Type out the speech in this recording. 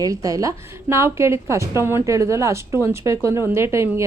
ಹೇಳ್ತಾ ಇಲ್ಲ. ನಾವು ಕೇಳಿದ್ಕೆ ಅಷ್ಟು ಅಮೌಂಟ್ ಹೇಳಿದ್ರಲ್ಲ, ಅಷ್ಟು ಹೊಂಚ್ಬೇಕು ಅಂದರೆ ಒಂದೇ ಟೈಮ್ಗೆ.